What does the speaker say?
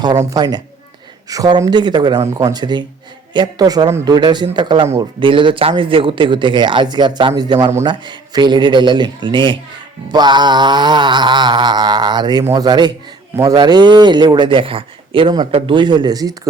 সরম পাই না, সরম দিয়ে কিতা করে আমি কনসে দিই, এত সরম। দইটা চিন্তা করলাম দিলে তো চামিচ দিয়ে গুতে গুতে খাই, আজকে আর চামিচ দিয়ে মারবো না, ফেলে দিয়ে ডাইলালি নে। বা রে মজা রে, মজা রে, লেবুটা দেখা এরকম একটা দই হইলে শীত।